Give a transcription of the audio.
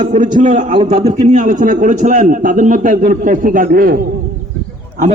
করেছিল, যাদেরকে নিয়ে আলোচনা করেছিলেন, তাদের মধ্যে একজন প্রশ্ন জাগলো।